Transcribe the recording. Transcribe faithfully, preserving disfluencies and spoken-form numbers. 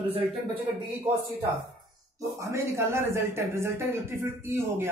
Resultant बचेगा D cos theta. तो हमें निकालना resultant, resultant electric field E हो गया।